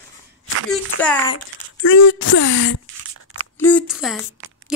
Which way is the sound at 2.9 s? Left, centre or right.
Right.